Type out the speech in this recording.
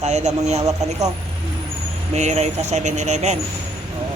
Kaya da mangyawak kaniko. May ray ta 7-Eleven. Oo.